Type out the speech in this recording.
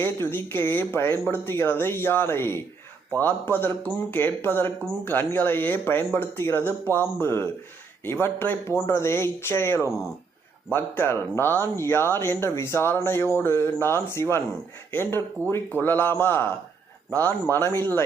துதிக்கையை பயன்படுத்துகிறது யானை. பார்ப்பதற்கும் கேட்பதற்கும் கண்களையே பயன்படுத்துகிறது பாம்பு. இவற்றைப் போன்றதே இச்செயலும். பக்தர் நான் யார் என்ற விசாரணையோடு நான் சிவன் என்று கூறிக்கொள்ளலாமா? நான் மனமில்லை.